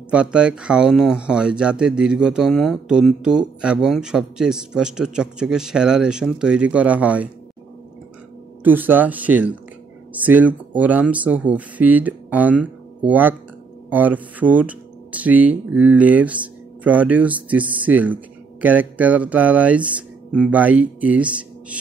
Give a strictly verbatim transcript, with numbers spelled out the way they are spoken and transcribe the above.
পাতায় খাওয়ানো হয়, যাতে দীর্ঘতম তন্তু এবং সবচেয়ে স্পষ্ট চকচকে সেরা রেশম তৈরি করা হয়। Tussar silk. Silk worms who feed on oak or fruit tree leaves produce this silk, characterized by its.